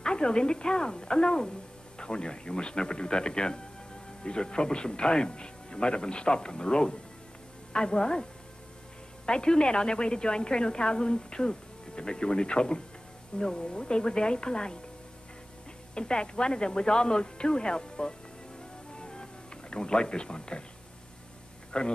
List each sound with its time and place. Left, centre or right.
0.0 s a woman's voice: left
15.9 s a woman's voice: left
18.9 s music: left
21.7 s speech: left